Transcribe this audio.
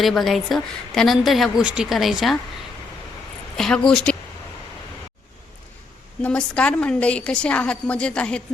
बघायचं, त्यानंतर ह्या गोष्टी करायच्या. ह्या गोष्टी. नमस्कार मंडळी, कसे आहात? मजेत आहेत?